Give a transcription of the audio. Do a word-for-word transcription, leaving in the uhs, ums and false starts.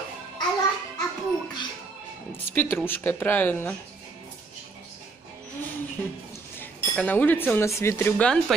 Алло, апука. С петрушкой, правильно. Так, а на улице у нас ветрюган.